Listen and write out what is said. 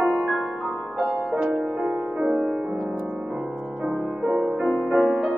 (no speech)